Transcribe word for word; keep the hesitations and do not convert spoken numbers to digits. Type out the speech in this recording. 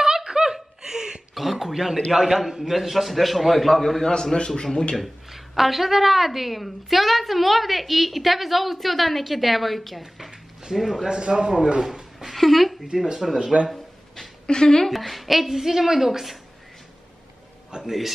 Kako? Kako? Ja ne, ja, ja ne znam šta se dešava u mojoj glavi, ovih dana sam nešto ušamućen. Ali šta da radim? Cijel dan sam ovde i, i tebe zovu cijel dan neke devojke. Snimi ruku, ja sam samo polomio ruku. I ti me sprdaš, gle. Ej, ti se sviđa moj duks? A ne, jesi